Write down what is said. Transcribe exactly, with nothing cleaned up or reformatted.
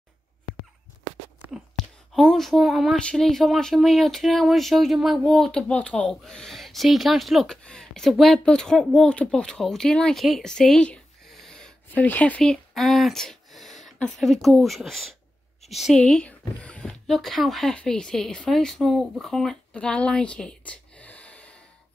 Also, I'm actually so watching my hair today. I want to show you my water bottle. See guys, look, it's a Weber hot water bottle. Do you like it? See? Very heavy and, and very gorgeous. You see? Look how heavy it is. It's very small, but I like it.